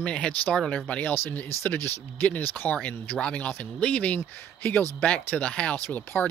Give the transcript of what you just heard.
Minute head start on everybody else, and instead of just getting in his car and driving off and leaving, he goes back to the house where the party